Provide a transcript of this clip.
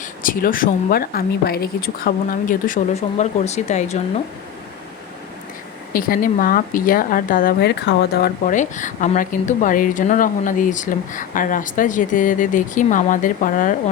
ছিল সোমবার, আমি বাইরে কিছু খাবো না, আমি যেহেতু 16 সোমবার করছি তাই জন্য। এখানে মা, পিয়া আর দাদা ভাইয়ের খাওয়া দাওয়ার পরে আমরা কিন্তু বাড়ির জন্য রওনা দিয়েছিলাম। আর রাস্তায় যেতে যেতে দেখি মামাদের পাড়ার।